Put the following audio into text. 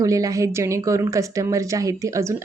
ठेवलेले आहेत, जेणेकरून कस्टमर जे आहेत ते अजून.